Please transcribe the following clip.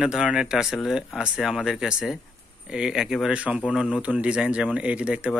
ধরনের টার্সেল আছে আমাদের কাছে, এই একেবারে সম্পূর্ণ নতুন ডিজাইন, যেমন এইটি দেখতে।